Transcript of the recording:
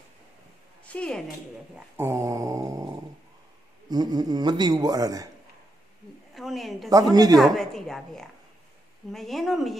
ရှိတယ်နဲ့တူတယ်ဖေ။ ဩမသိဘူးပေါ့အဲ့ဒါလည်း ဟိုနေ သားသမီးတွေရော ပဲသိတာဖေ။ မရင်တော့မ